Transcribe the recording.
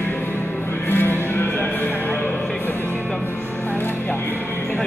Shake your seat up. Yeah.